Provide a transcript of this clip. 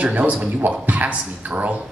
Your nose when you walk past me, girl.